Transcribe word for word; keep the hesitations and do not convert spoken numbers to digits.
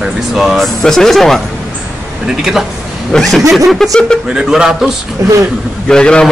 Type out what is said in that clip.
Diskon. C C-nya sama? Beda dikit lah. Beda dua ratus. Kira-kira.